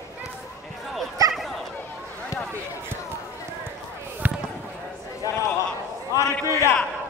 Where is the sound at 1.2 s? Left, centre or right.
Right.